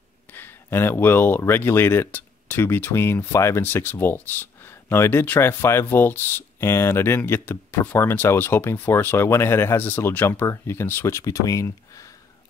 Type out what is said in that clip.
and it will regulate it to between 5 and 6 volts. Now I did try 5 volts and I didn't get the performance I was hoping for, so I went ahead, it has this little jumper you can switch between.